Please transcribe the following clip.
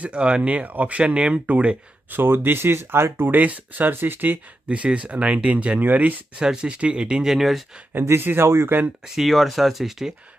Option named today. So this is our today's search history. This is 19 January search history, 18 January, and this is how you can see your search history.